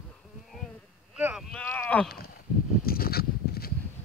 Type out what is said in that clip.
ງາມເນາະ.